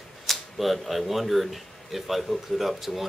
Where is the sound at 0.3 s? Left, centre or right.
Centre.